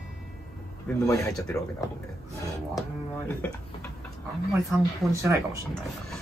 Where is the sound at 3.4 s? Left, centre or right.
Centre.